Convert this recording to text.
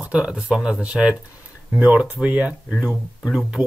Дословно означает мертвые, любовь.